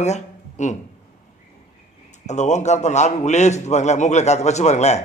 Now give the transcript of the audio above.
அந்த ஓங்காரத்தை நாவி உள்ளே சுற்றி பாருங்களேன், மூக்கில் காற்று வச்சு பாருங்களேன்.